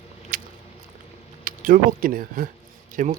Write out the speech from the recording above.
쫄볶이네요. 제목.